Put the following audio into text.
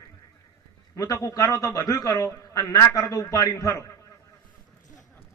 હું તો કરો તો બધું કરો અને ના કરો તો ઉપાડીને ફરો.